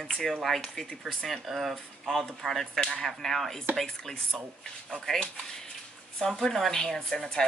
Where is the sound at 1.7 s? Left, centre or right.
Centre.